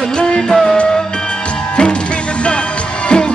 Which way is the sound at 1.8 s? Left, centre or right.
Left.